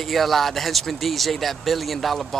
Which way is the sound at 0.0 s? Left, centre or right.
Centre.